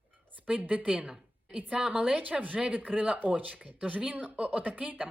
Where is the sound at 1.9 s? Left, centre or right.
Right.